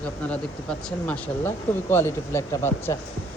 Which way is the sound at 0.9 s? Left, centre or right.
Centre.